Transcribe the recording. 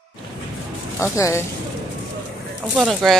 Okay. I'm going to grab.